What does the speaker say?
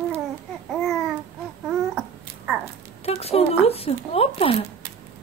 Tá com soluço? Opa!